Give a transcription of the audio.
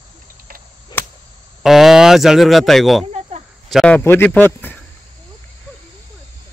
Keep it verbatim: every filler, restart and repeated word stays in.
아, 잘 들어갔다, 이거. 자, 버디 펫.